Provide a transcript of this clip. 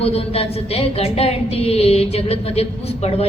ಅಂತ ಅನ್ಸುತ್ತೆ. ಗಂಡ ಹೆಂಡತಿ ಜಗಳದ ಮಧ್ಯೆ ಕೂಸ್ ಬಡವ.